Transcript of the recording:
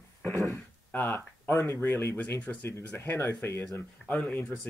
Only really was interested, it was a henotheism, only interested